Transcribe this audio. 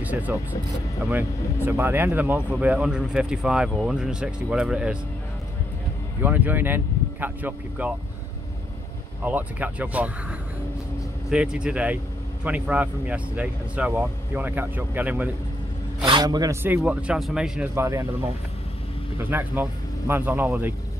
Sit-ups. So by the end of the month we'll be at 155 or 160, whatever it is. If you want to join in, catch up, you've got a lot to catch up on. 30 today, 25 from yesterday, and so on. If you want to catch up, get in with it. And then we're going to see what the transformation is by the end of the month, because next month, man's on holiday.